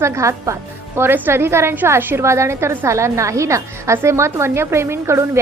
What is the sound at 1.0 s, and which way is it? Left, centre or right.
A woman's voice, right.